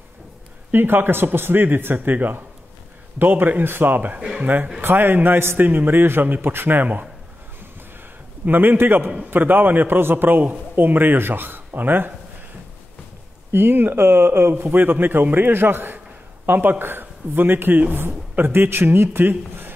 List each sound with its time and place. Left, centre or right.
0.7 s speech: right
4.2 s speech: centre
4.8 s speech: right
8.5 s speech: right
13.5 s speech: right